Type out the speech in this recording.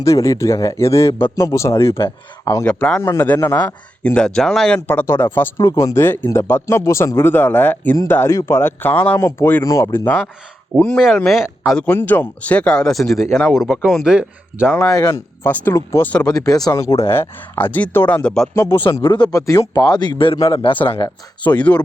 வெளியிட்டிருக்காங்க. எது? பத்மபூஷன் அறிவிப்பை. அவங்க பிளான் பண்ணது என்னென்னா, இந்த ஜனநாயகன் படத்தோட ஃபர்ஸ்ட் லுக் வந்து இந்த பத்மபூஷன் விருதால் இந்த அறிவிப்பால் காணாமல் போயிடணும் அப்படின்னு தான். உண்மையாலுமே அது கொஞ்சம் ஷேக் ஆக தான் செஞ்சுது. ஏன்னா ஒரு பக்கம் வந்து ஜனநாயகன் ஃபஸ்ட் லுக் போஸ்டரை பற்றி பேசினாலும் கூட அஜித்தோட அந்த பத்மபூஷன் விருதை பற்றியும் பாதி பேர் மேலே பேசுகிறாங்க. ஸோ இது ஒரு